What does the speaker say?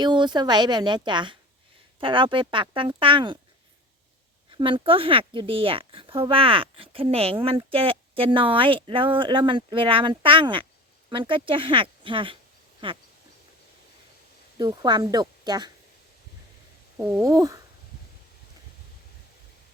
วสวัยแบบเนี้ยจ้ะ ถ้าเราไปปักตั้งๆ มันก็หักอยู่ดีอะ่ะ เพราะว่าแขนงมันจะน้อย แล้วมันเวลามันตั้งอะ่ะ มันก็จะหักค่ะ หัก ดูความดกจ้ะ โห